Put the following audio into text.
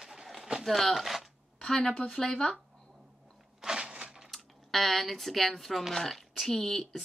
The pineapple flavor, and it's again from TZO.